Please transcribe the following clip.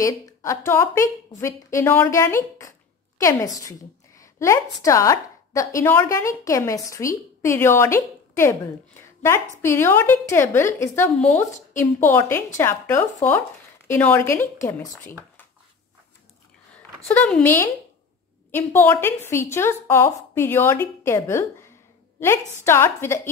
With a topic with inorganic chemistry. Let's start the inorganic chemistry periodic table. That periodic table is the most important chapter for inorganic chemistry. So the main important features of periodic table, let's start with the